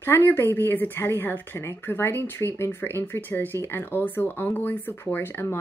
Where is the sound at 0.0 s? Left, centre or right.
Left.